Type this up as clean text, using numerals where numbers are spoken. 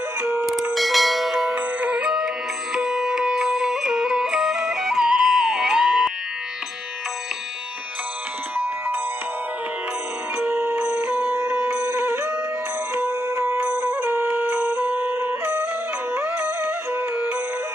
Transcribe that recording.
(no speech)